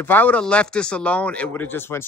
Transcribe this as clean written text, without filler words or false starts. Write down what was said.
If I would have left this alone, it would have just went